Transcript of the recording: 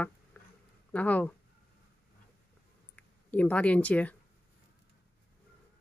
然后引拔连接。